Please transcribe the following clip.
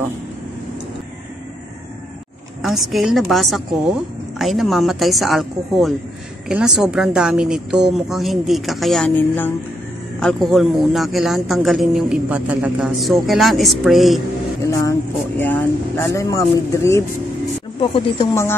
Ang scale na basa ko ay namamatay sa alcohol. Kailangan sobrang dami nito. Mukhang hindi kakayanin lang alcohol muna. Kailangan tanggalin yung iba talaga. So, kailangan spray. Kailangan po yan. Lalo yung mga midrib. Meron po ako ditong mga